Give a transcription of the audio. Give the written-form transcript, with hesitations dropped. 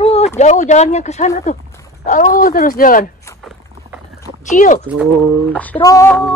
Terus jauh jalannya ke sana tuh. Terus terus jalan. Kecil. Terus. Terus.